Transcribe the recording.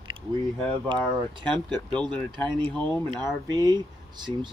We have our attempt at building a tiny home, an RV. Seems